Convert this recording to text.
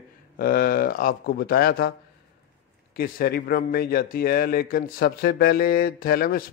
आपको बताया था कि सेरिब्रम में जाती है, लेकिन सबसे पहले थैलेमस।